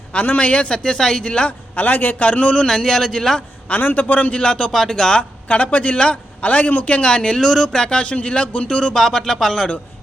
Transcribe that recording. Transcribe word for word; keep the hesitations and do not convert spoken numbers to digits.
అన్నమయ్య, సత్యసాయి జిల్లా, అలాగే కర్నూలు, నంద్యాల జిల్లా, అనంతపురం జిల్లాతో పాటుగా కడప జిల్లా, అలాగే ముఖ్యంగా నెల్లూరు, ప్రకాశం జిల్లా, గుంటూరు, బాపట్ల, పల్నాడు.